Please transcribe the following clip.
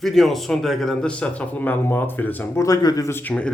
Videonun son dəqiqələrində sizə ətraflı məlumat verəcəm. Burada gördüyünüz kimi.